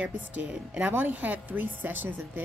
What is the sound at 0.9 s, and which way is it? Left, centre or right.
A woman's voice, right.